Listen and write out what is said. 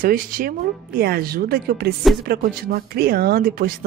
Seu estímulo e a ajuda que eu preciso para continuar criando e postando.